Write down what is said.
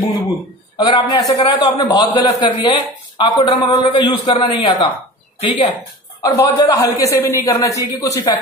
बूंद बूंद। अगर आपने ऐसे करा है तो आपने बहुत गलत कर दिया है, आपको डर्मा रोलर का यूज करना नहीं आता, ठीक है। और बहुत ज्यादा हल्के से भी नहीं करना चाहिए कि कुछ इफेक्ट।